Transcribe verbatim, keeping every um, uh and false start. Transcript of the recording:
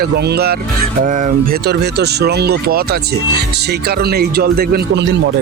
গঙ্গার ভেতর ভেতর সুড়ঙ্গ পথ আছে, সেই কারণে এই জল দেখবেন কোনোদিন মরে।